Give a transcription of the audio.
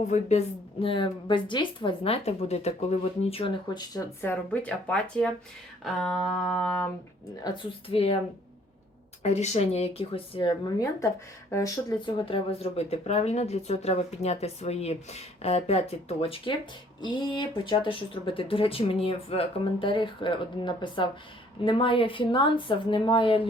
Ви бездействовать, знаєте, будете, коли от нічого не хочеться робити, апатія, отсутствие рішення якихось моментів. Що для цього треба зробити? Правильно, для цього треба підняти свої п'яті точки і почати щось робити. До речі, мені в коментарях один написав: немає фінансів, немає.